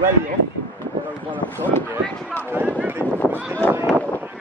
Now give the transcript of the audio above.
Rally off, go one up top. Yeah. Keep.